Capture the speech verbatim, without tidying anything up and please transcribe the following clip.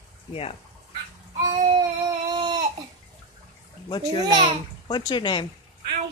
Yeah. What's your name? What's your name?